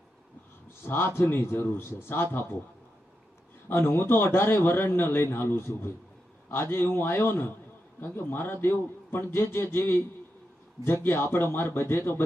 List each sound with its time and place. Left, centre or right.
0.8 s a man's voice: left
3.7 s a man's voice: left